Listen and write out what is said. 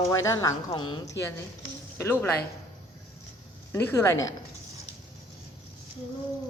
เอาไว้ด้านหลังของเทียนนี่เป็นรูปอะไร อันนี้คืออะไรเนี่ย รู